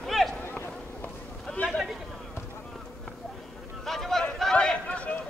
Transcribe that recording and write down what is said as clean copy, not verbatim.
Сзади, Вася, сзади!